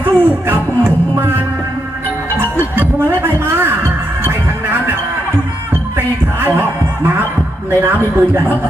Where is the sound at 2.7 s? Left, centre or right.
Right.